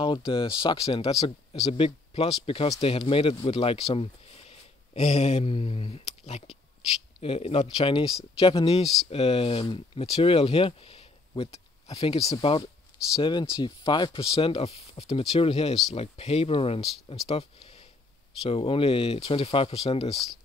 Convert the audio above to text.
The socks in, that's a big plus, because they have made it with like some not Chinese, Japanese material here, with I think it's about 75% of the material here is like paper and stuff. So only 25% is